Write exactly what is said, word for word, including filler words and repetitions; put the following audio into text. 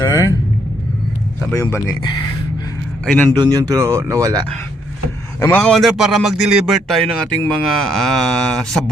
Saan ba yung bani? Ay, nandun yun pero nawala. Ay, mga kawander, para mag-deliver tayo ng ating mga ah, sabon.